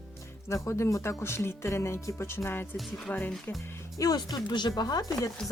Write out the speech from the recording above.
Знаходимо також літери, на які починаються ці тваринки. І ось тут дуже багато. Я